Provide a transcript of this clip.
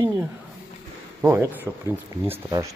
Но это все, в принципе, не страшно.